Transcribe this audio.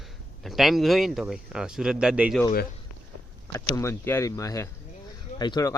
Time જોઈએ ને તો ભાઈ, હા, સુરત દાદા જો હવે આથમવાની તૈયારીમાં છે. હવે થોડોક.